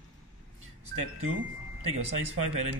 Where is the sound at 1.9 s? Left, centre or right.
Centre.